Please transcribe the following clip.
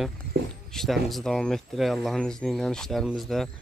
İşlərimizi davam etdirək. Allahın izni ilə işlərimizdə.